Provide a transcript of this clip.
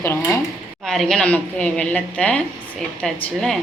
பாருங்க, நமக்கு வெல்லத்தை சேர்த்தாச்சுல.